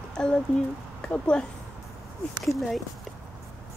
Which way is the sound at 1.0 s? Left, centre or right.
Centre.